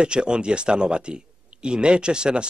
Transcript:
Će ondje stanovati i neće se na.